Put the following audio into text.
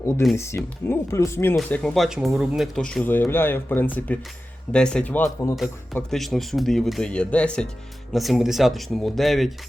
1,7. Ну, плюс-мінус, як ми бачимо, виробник то, що заявляє, в принципі, 10 Вт, воно так фактично всюди і видає 10, на 70-очному 9.